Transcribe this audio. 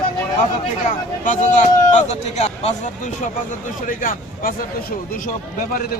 5000 টাকা, 5000, 5000 টাকা, 5200, 5200 টাকা, 5200, 200 ব্যাপারী।